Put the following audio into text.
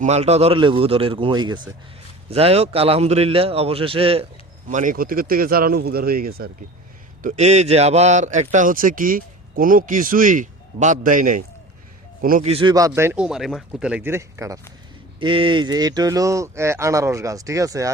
মালটাও ধরে লেবুও ধরে, এরকম হয়ে গেছে। যাই হোক আলহামদুলিল্লাহ, অবশেষে মানে ক্ষতি করতে গেছে আর উপকার হয়ে গেছে আর কি। তো এই যে আবার একটা হচ্ছে কি, কোনো কিছুই বাদ দেয় নাই, কোনো কিছুই বাদ দেয়। ও মারে মা, কুতে লাগছে রে কাটার। এই যে এটা হইলো আনারস গাছ, ঠিক আছে।